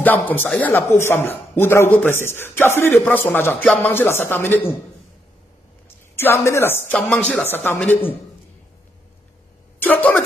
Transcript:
Dame comme ça, il y a la pauvre femme là, Oudraogo princesse. Tu as fini de prendre son argent, tu as mangé là, ça t'a amené où? Tu as amené là, tu as mangé là, ça t'a amené où? Tu as toi.